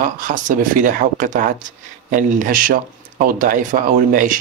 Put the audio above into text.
خاصة بالفلاحة وقطاعات يعني الهشة أو الضعيفة أو المعيشية.